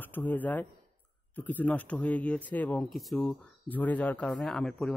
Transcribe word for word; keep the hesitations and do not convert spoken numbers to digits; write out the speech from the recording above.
নষ্ট হয়ে যায়। তো কিছু নষ্ট হয়ে গিয়েছে এবং কিছু ঝরে যাওয়ার কারণে আমের পরিমাণ।